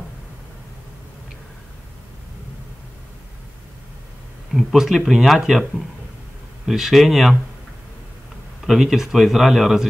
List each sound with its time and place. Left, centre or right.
4.7 s speech: centre
8.6 s speech: centre